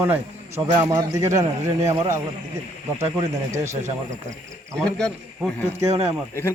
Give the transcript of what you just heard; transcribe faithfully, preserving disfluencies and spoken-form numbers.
নাই, সবাই আমার দিকে রেনে রেনে আমার আল্লাহর দিকে ঘরটা করে দেন, এটাই শেষ আমার কথা। আমার এখানকার ফুট টুট কেউ নেই আমার। এখান।